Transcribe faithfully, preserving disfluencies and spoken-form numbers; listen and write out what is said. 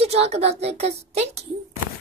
To talk about that because thank you.